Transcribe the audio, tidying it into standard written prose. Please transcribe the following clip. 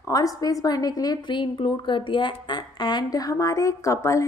और स्पेस भरने के लिए ट्री इंक्लूड कर दिया है। एंड हमारे कपल।